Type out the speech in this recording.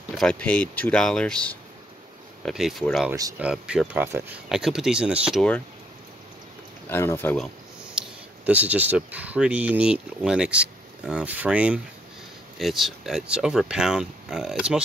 If I paid $2, I paid $4, pure profit. I could put these in a store. I don't know if I will. This is just a pretty neat Lenox frame. It's over a pound. It's